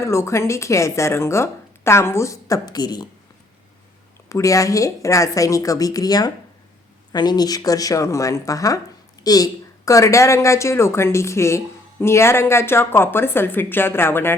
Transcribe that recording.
लोखंडी खिळ्याचा रंग तांबूस तपकिरी. पुढे आहे रासायनिक अभिक्रिया आणि निष्कर्ष अनुमान पहा. 1. करड्या रंगाचे लोखंडी खिळे निळ्या रंगाच्या कॉपर सल्फेटच्या द्रावणात.